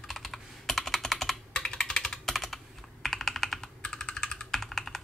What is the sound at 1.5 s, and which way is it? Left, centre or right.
Computer keyboard, centre.